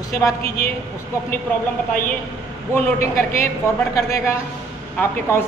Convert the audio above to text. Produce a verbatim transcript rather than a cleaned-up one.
उससे बात कीजिए, उसको अपनी प्रॉब्लम बताइए, वो नोटिंग करके फॉरवर्ड कर देगा आपके।